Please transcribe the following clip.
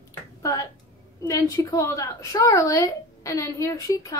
But then she called out Charlotte, and then here she comes.